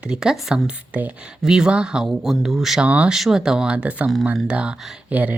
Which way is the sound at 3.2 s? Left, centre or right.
Centre.